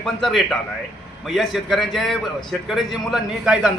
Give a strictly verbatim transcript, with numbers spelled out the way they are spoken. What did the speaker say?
त्रेपन्नचा rate आला आहे. मग या शेतकऱ्यांच्या शेतकऱ्यांच्या मुलांनी काय धंदा?